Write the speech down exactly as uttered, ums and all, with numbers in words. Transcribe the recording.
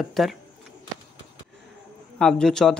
सत्तर। अब जो चौथा।